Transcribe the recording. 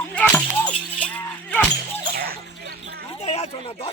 இதையா சொன்ன.